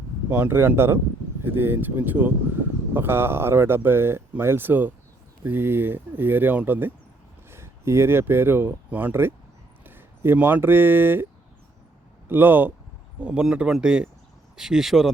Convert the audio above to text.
మాంటరీ అంటారు. ఇది ఇంచుమించు ఒక 60-70 మైల్స్ ఈ ఏరియా ఉంటుంది. ఈ ఏరియా పేరు మాంటరీ. ఈ మాంటరీలో ఉన్నటువంటి సీషోర్.